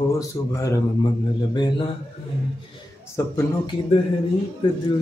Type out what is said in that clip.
शुभारंभ मंगल बेला, सपनों की दहलीज पे दिल।